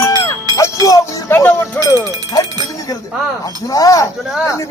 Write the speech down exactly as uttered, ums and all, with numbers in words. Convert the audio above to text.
ஐயோ, உயிர் கண்ணை விட்டுடு. கண் பிதுங்குகிறது. ஆ. அர்ஜுனா, அர்ஜுனா. என்னை.